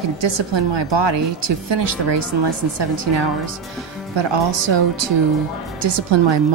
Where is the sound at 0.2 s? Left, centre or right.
Right.